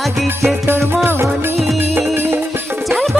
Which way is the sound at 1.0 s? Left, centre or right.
Right.